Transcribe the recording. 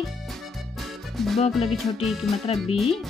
ब को लगी छोटी ई की मात्रा बी।